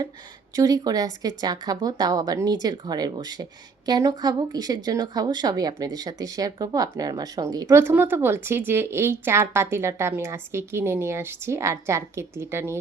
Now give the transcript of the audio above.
চুরি করে আজকে চা খাবো, তাও আবার নিজের ঘরে বসে। কেন খাবো, কিসের জন্য খাবো, সবই আপনাদের সাথে শেয়ার করব, আপনার আমার সঙ্গেই। প্রথমত বলছি যে এই চার পাতিলাটা আমি আজকে কিনে নিয়ে আসছি, আর চার কেতলিটা নিয়ে।